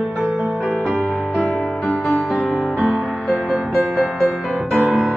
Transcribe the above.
(no speech)